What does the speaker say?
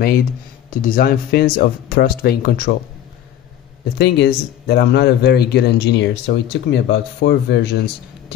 Made to design fins of thrust vane control. The thing is that I'm not a very good engineer, so it took me about 4 versions.